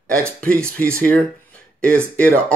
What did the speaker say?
X piece here is it'll